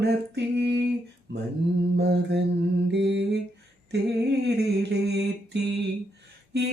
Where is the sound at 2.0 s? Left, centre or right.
Right.